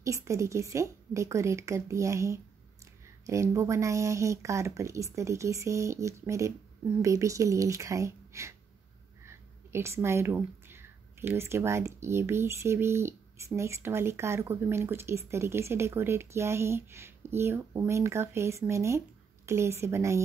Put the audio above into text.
इस तरीके से डेकोरेट कर दिया है। रेनबो बनाया है कार पर इस तरीके से। ये मेरे बेबी के लिए लिखा है, it's my room. फिर उसके बाद ये भी इसे भी इस नेक्स्ट वाली कार को भी मैंने कुछ इस तरीके से डेकोरेट किया है। ये वुमेन का फेस मैंने क्ले से बनाया।